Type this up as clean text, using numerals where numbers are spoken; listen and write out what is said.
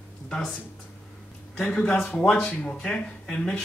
That's it. Thank you guys for watching, okay? And make